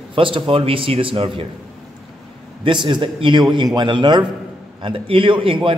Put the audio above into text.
First of all, we see this nerve here. This is the ilioinguinal nerve, and the ilioinguinal